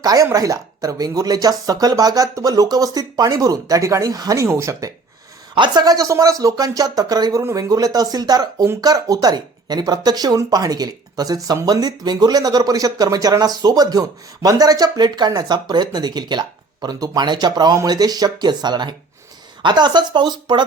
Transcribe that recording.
कायम राहिला तर वेंगुर्लेच्या सखल भागात व लोकवस्तीत पाणी भरून त्या ठिकाणी हानी होऊ शकते. आज सकाळच्या सुमारास लोकांच्या तक्रारीवरून वेंगुर्ले तहसीलदार ओंकार ओतारी यांनी प्रत्यक्ष येऊन पाहणी केली. तसेच संबंधित वेंगुर्ले नगर परिषद कर्मचाऱ्यांना सोबत घेऊन बंधाऱ्याच्या प्लेट काढण्याचा प्रयत्न देखील केला, परंतु पाण्याच्या प्रवाहामुळे ते शक्यच झालं नाही. आता असाच पाऊस पडत